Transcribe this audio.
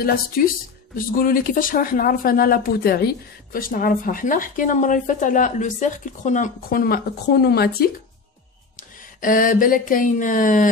L'astuce باش تقولوا لي كيفاش راح نعرف أنا la peau تاعي، كيفاش نعرفها. حنا حكينا المرة اللي فاتت على le cercle chromatique. بالك كاين.